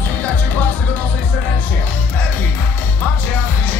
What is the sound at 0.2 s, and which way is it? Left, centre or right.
Music, left.